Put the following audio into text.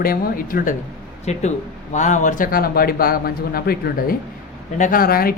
ఇప్పుడేమో ఇట్లుంటుంది చెట్టు. వాన వర్షాకాలం పడి బాగా మంచిగా ఉన్నప్పుడు ఇట్లుంటుంది. ఎండాకాలం రాగానే.